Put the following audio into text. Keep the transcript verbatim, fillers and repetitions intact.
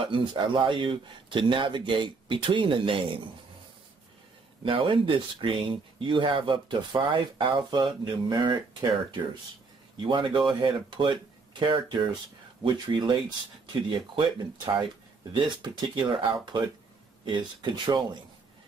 Buttons allow you to navigate between the name. Now in this screen you have up to five alphanumeric characters. You want to go ahead and put characters which relates to the equipment type this particular output is controlling.